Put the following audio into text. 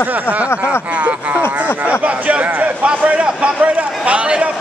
Step up, Joe. Joe, pop right up, pop right up, pop right up.